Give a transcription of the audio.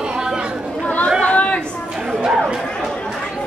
Longhorns!